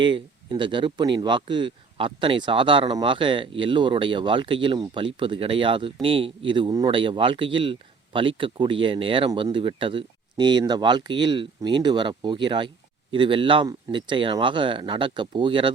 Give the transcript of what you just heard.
இந்த கருப்பனின் வாக்கு அத்தனை சாதாரணமாக எல்லோருடைய வாழ்க்கையிலும் பலிப்பது கிடையாது. நீ இது உன்னுடைய வாழ்க்கையில் பலிக்கக்கூடிய நேரம் வந்துவிட்டது. நீ இந்த வாழ்க்கையில் மீண்டு வரப்போகிறாய். இதுவெல்லாம் நிச்சயமாக நடக்கப் போகிறது.